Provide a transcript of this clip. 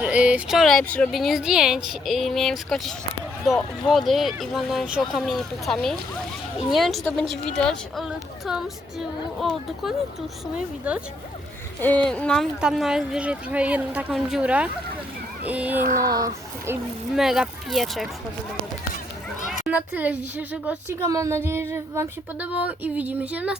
Wczoraj przy robieniu zdjęć miałem skoczyć do wody i walnąłem się o kamienie plecami. I nie wiem, czy to będzie widać, ale tam z tyłu, o, dokładnie tu w sumie widać. Mam tam nawet wyżej trochę jedną taką dziurę. I no, i mega piecze, jak wchodzę do wody. Na tyle z dzisiejszego odcinka. Mam nadzieję, że Wam się podobało i widzimy się w następnym.